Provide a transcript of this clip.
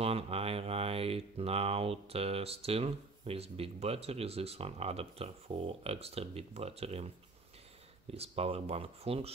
One I right now testing with big battery, this one adapter for extra big battery with power bank function.